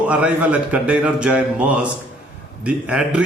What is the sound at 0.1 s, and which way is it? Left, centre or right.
A man's voice, centre.